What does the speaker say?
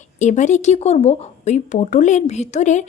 এবারে কি করব, ওই পটলের ভেতরের।